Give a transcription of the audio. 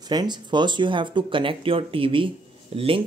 Friends, first you have to connect your TV link.